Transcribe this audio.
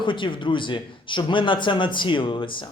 Хотів, друзі, щоб ми на це націлилися.